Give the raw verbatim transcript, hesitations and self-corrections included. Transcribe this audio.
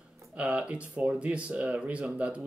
Uh, it's for this uh, reason that